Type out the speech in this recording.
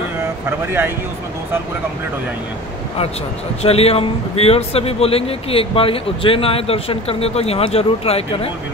फरवरी आएगी, उसमें 2 साल पूरे कंप्लीट हो जाएंगे। अच्छा, चलिए हम व्यूअर्स से भी बोलेंगे कि एक बार उज्जैन आए दर्शन करने तो यहाँ ज़रूर ट्राई करें।